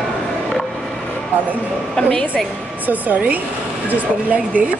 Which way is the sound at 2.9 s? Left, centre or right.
Right.